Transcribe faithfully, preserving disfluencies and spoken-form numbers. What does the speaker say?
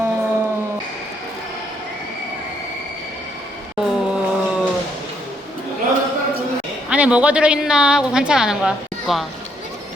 어... 안에 뭐가 들어있나 하고 관찰하는 거야. 그러니까.